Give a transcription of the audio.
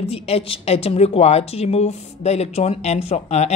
the H atom required to remove the electron N